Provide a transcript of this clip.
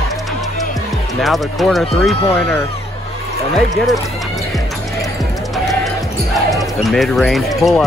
Now the corner three-pointer, and they get it. The mid-range pull-up.